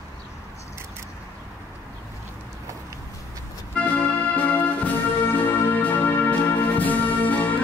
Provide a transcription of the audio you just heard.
(no speech)